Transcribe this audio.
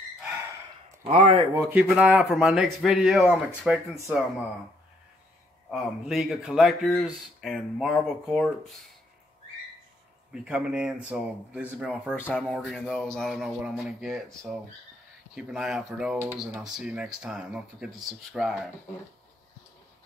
All right, well, keep an eye out for my next video. I'm expecting some League of Collectors and Marvel Corps be coming in. So this will be my first time ordering those. I don't know what I'm going to get. So keep an eye out for those, and I'll see you next time. Don't forget to subscribe.